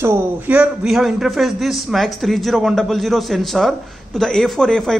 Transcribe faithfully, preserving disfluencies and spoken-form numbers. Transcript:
So here we have interfaced this Max three zero one zero zero sensor to the A four A five.